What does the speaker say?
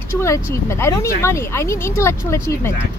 Intellectual achievement. I don't need money. I need intellectual achievement.